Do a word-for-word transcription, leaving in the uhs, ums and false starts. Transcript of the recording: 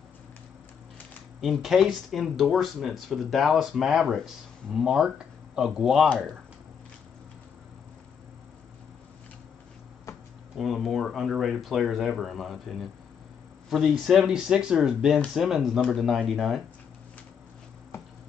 Encased endorsements for the Dallas Mavericks, Mark Aguirre. One of the more underrated players ever, in my opinion. For the seventy-sixers, Ben Simmons, numbered to ninety-nine.